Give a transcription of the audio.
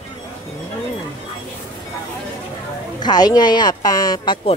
ขายไงอ่ะปลากด